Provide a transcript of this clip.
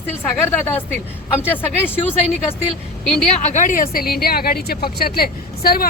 असतील, सागरदादा असतील, आमचे सगळे शिवसैनिक असतील, इंडिया आघाडी असेल, इंडिया आघाडीचे पक्षातले सर्व.